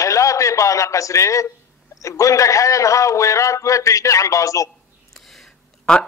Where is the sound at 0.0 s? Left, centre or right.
Left.